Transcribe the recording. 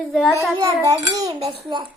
Bekle, bekleyin, bekle.